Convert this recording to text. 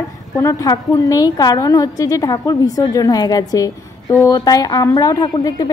কোনো ঠাকুর নেই, কারণ হচ্ছে যে ঠাকুর বিসর্জন হয়ে গেছে। তো তাই আমরাও ঠাকুর দেখতে।